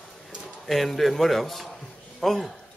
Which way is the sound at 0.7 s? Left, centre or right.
Centre.